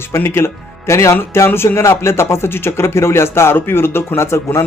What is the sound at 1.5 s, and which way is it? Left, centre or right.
Speech, left.